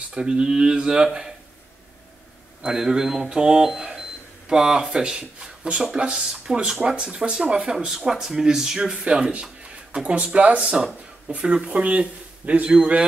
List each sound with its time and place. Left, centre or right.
0.1 s speech: centre
2.6 s speech: centre